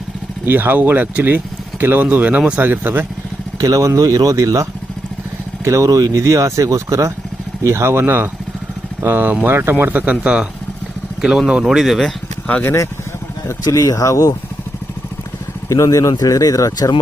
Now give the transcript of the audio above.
ಈ ಹಾವುಗಳು ಆ್ಯಕ್ಚುಲಿ ಕೆಲವೊಂದು ವೆನಮಸ್ ಆಗಿರ್ತವೆ, ಕೆಲವೊಂದು ಇರೋದಿಲ್ಲ. ಕೆಲವರು ಈ ನಿಧಿ ಆಸೆಗೋಸ್ಕರ ಈ ಹಾವನ್ನು ಮಾರಾಟ ಮಾಡ್ತಕ್ಕಂಥ ಕೆಲವೊಂದು ನಾವು ನೋಡಿದ್ದೇವೆ. ಹಾಗೆಯೇ ಆ್ಯಕ್ಚುಲಿ ಈ ಹಾವು ಇನ್ನೊಂದೇನು ಅಂತ ಹೇಳಿದರೆ ಇದರ ಚರ್ಮ.